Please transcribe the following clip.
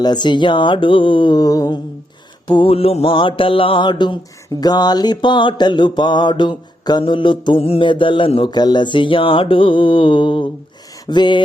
కలసియాడు. పూలు మాటలాడు, గాలి పాటలు పాడు, కనులు తుమ్మెదలను కలసియాడు.